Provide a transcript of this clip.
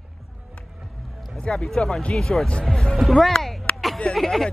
It's got to be tough on jean shorts. Right. Yeah, I got